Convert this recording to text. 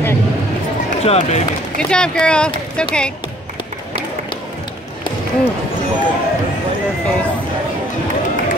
Good job, baby. Good job, girl. It's okay. Ooh. Her face.